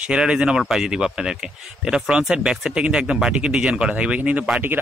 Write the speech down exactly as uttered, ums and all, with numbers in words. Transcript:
সেরা রিজনেবল প্রাইসে দিব আপনাদেরকে। তো এটা front side, back সাইডটা কিন্তু একদম বাটিকের ডিজাইন করা থাকবে। এখানে কিন্তু বাটিকের।